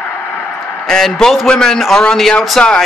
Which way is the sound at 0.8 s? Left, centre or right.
Centre.